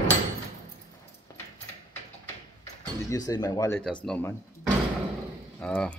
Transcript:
Did you say my wallet has no money? Ah.